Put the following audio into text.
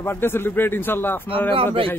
Birthday celebrate ইনশাআল্লাহ আপনারারে আমরা দেখাই।